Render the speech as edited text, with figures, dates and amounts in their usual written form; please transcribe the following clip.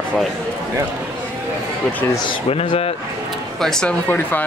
Flight. Yeah. Which is, when is that? Like 7:45.